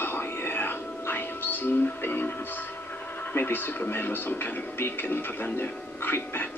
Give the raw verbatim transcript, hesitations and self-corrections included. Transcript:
Oh, yeah. I have seen things. Maybe Superman was some kind of beacon for them to creep back.